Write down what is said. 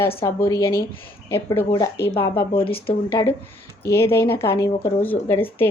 సబూరి అని ఎప్పుడు కూడా ఈ బాబా బోధిస్తూ ఉంటాడు. ఏదైనా కానీ ఒకరోజు గడిస్తే.